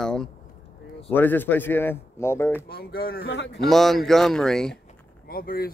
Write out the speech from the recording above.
What is this place again? Mulberry? Montgomery. Montgomery. Mulberry.